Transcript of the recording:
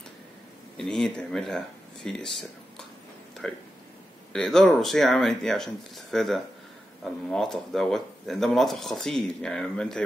إن هي تعملها في السابق. طيب الإدارة الروسية عملت إيه عشان تتفادى المنعطف دوت؟ لأن ده منعطف خطير، يعني لما أنت.